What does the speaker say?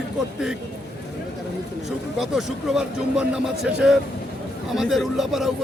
কর্তৃক গত শুক্রবার জুম্মার নামাজ শেষে আমাদের উল্লাপাড়া।